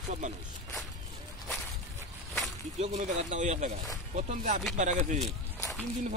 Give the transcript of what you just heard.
সব মানুষ। দ্বিতীয় কোনো জায়গা না, ওই এক জায়গা। প্রথম যে আবিদ মারা গেছে, 3 দিন।